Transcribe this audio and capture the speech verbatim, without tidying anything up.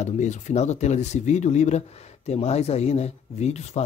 Mesmo. Final da tela desse vídeo, Libra, tem mais aí, né? Vídeos falando.